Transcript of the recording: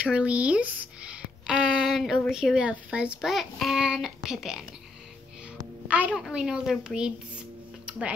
Charlize. And over here we have Fuzzbutt and Pippin. I don't really know their breeds, but I